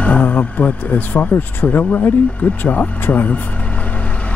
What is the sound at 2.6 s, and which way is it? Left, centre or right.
Speech, left.